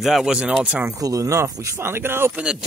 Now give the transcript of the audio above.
That wasn't all time cool enough. We finally gonna open the